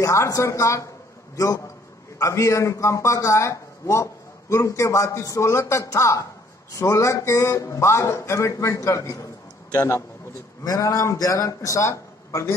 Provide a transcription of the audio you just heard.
बिहार सरकार जो अभी अनुकंपा का है वो पूर्व के भांति 16 तक था, 16 के बाद अबेटमेंट कर दिया। क्या नाम है? मेरा नाम दयानंद प्रसाद, प्रदेश।